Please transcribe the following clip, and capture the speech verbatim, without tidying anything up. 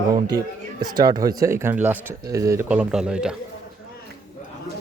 ভবনটি স্টার্ট হয়েছে এখানে লাস্ট এই যে কলমটা হলো এটা।